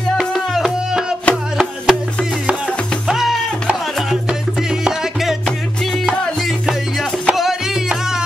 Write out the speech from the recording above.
हो परदेसिया, परदेसिया के चिट्ठिया लिखैया गोरिया।